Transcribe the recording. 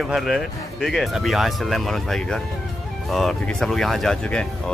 भर रहे हैं, ठीक है। अभी यहाँ चल रहे हैं मनोज भाई के घर, और क्योंकि सब लोग यहाँ जा चुके हैं।